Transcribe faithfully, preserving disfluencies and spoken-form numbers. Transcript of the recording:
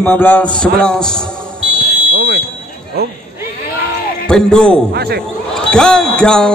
lima belas sebelas. Pendo gagal.